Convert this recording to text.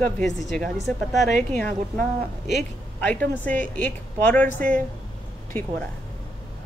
भेज दीजिएगा, जिसे पता रहे कि यहाँ घुटना एक आइटम से, एक पाउडर से ठीक हो रहा है।